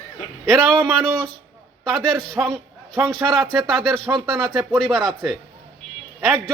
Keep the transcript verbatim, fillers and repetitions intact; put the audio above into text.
এরাও মানুষ, তাদের সংসার আছে, তাদের সন্তান আছে, পরিবার আছে। একজন।